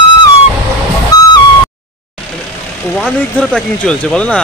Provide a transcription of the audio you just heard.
1 week ধরে packing চলছে, বলে না।